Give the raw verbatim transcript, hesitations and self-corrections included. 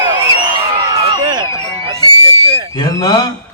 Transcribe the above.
ஏன்னா.